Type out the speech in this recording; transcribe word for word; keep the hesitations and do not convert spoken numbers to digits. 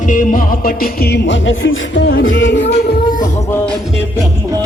మాపటికి మనసిస్తానే, బావ అంటే బ్రహ్మ.